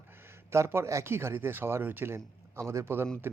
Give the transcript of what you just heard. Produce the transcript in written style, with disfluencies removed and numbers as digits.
তারপর একই গাড়িতে সওয়ার হয়েছিলেন আমাদের প্রধানমন্ত্রী।